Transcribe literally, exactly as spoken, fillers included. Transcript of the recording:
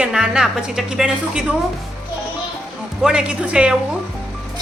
ના ના. પછી ચક્કીબેને શું કીધું? કોણે કીધું છે એવું?